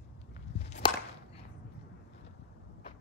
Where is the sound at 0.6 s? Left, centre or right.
Left.